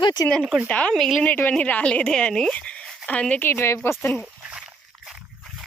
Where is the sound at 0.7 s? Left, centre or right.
Centre.